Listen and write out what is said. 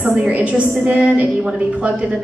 Something you're interested in and you want to be plugged into.